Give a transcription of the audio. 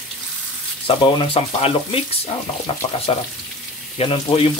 Sabaw ng sampalok mix. Ah, naku, napakasarap. Ganun po yung